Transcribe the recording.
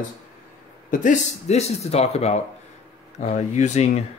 But this is to talk about using